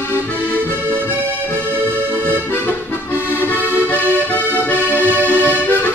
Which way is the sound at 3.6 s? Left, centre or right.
Right.